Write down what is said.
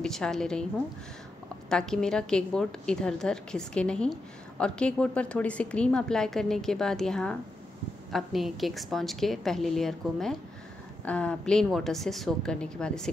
बिछा ले रही हूँ ताकि मेरा केक बोर्ड इधर उधर खिसके नहीं। और केक बोर्ड पर थोड़ी सी क्रीम अप्लाई करने के बाद यहाँ अपने केक स्पॉन्ज के पहले लेयर को मैं प्लेन वाटर से सोक करने के बाद इसे।